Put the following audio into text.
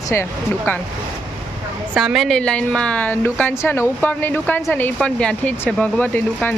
છે દુકાન. સામેની લાઈનમાં દુકાન છે ને ઉપરની દુકાન છે ને એ પણ ત્યાંથી જ છે, ભગવતી દુકાન.